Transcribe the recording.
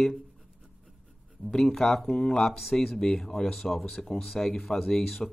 Brincar com um lápis 6B. Olha só, você consegue fazer isso.